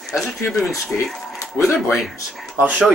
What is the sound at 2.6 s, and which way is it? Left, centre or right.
Speech, right.